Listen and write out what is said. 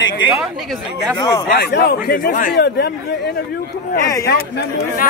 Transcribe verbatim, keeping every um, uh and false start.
Y'all niggas, that's Yo, can this be a Denver interview? Come on, Yeah, yo. Members.